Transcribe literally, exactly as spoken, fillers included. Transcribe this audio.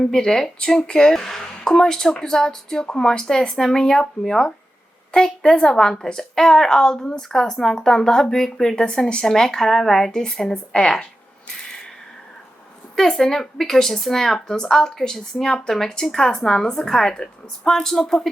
Biri. Çünkü kumaş çok güzel tutuyor. Kumaşta esneme yapmıyor. Tek dezavantajı, eğer aldığınız kasnaktan daha büyük bir desen işlemeye karar verdiyseniz eğer, deseni bir köşesine yaptınız, alt köşesini yaptırmak için kasnağınızı kaydırdınız. Punch'ın o.